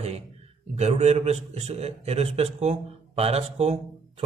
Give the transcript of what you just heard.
है? गरुड़ एरोस्पेस को, पारस को,